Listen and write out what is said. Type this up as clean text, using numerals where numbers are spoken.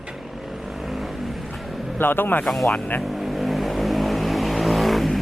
เราต้องมากลางวันนะ